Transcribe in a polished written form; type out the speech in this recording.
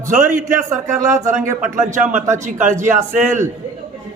जर इथल्या सरकारला जरांगे पाटलांच्या मताची काळजी असेल.